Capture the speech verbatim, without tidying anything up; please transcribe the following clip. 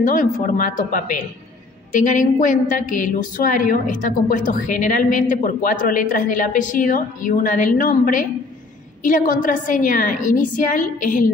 En formato papel. Tengan en cuenta que el usuario está compuesto generalmente por cuatro letras del apellido y una del nombre, y la contraseña inicial es el